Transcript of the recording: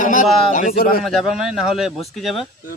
বা বেশি বানানো যাবে না, না হলে ভসকে যাবে।